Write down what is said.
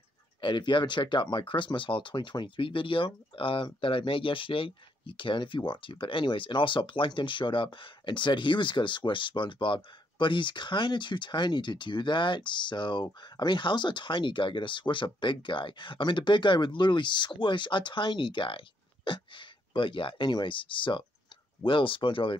And if you haven't checked out my Christmas haul 2023 video that I made yesterday, you can if you want to. But anyways, and also Plankton showed up and said he was going to squish SpongeBob, but he's kind of too tiny to do that. So, I mean, how's a tiny guy going to squish a big guy? I mean, the big guy would literally squish a tiny guy. But yeah, anyways, so will SpongeBob